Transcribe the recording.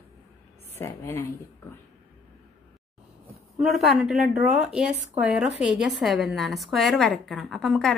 7 ആയിരിക്കും. നമ്മളോട് പറഞ്ഞിട്ടുള്ള draw a square of area 7 എന്നാണ്. സ്ക്വയർ വരക്കണം. അപ്പം നമുക്ക്